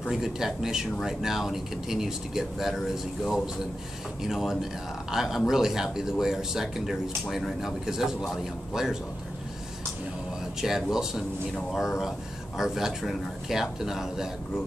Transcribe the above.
Pretty good technician right now, and he continues to get better as he goes. And you know, and I'm really happy the way our secondary is playing right now because there's a lot of young players out there. You know, Chad Wilson, you know, our veteran and our captain out of that group.